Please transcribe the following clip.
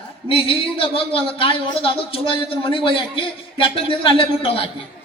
ನೀ ಹಿಂಗ ಬಂದು ಒಂದು ಕಾಯಿ ಹೊಡೆದು ಅದು ಚಲೋ ಐತ್ರ ಮನೆಗೆ ಒಯ್ಯಾಕಿ, ಕೆಟ್ಟದಿದ್ರೆ ಅಲ್ಲೇ ಬಿಟ್ಟು ಹೋಗಾಕಿ.